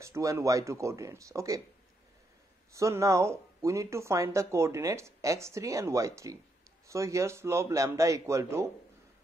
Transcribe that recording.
X2 and y2 coordinates. Okay, so now we need to find the coordinates x3 and y3. So here slope lambda equal to